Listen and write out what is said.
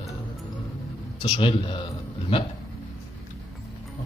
تشغيل الماء.